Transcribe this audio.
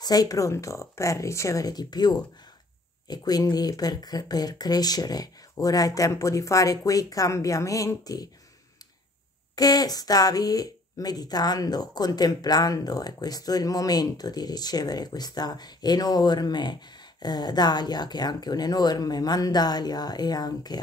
Sei pronto per ricevere di più e quindi per crescere. Ora è tempo di fare quei cambiamenti che stavi meditando, contemplando. E questo è il momento di ricevere questa enorme dalia, che è anche un'enorme mandalia e anche